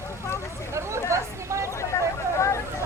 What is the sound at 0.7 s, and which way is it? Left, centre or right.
Chatter, right.